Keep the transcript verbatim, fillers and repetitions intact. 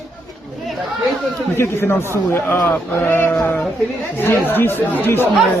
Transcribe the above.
Не тільки фінансує, а е, здійснює.